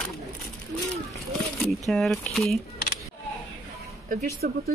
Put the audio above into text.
Literki. Wiesz co, bo to